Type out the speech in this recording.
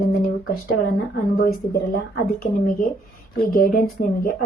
ನೀವು ಕಷ್ಟಗಳನ್ನು ಅನುಭವಿಸ್ತಿದ್ದೀರಲ್ಲ, ಅದಕ್ಕೆ ನಿಮಗೆ ಈ ಗೈಡೆನ್ಸ್ ನಿಮಗೆ.